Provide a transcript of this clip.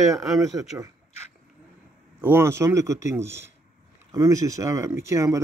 And mi seh, "Cho, I want some likkle things." And mi missus seh, "Alright, mi cyaan bother